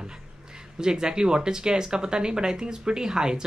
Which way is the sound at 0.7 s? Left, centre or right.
Right.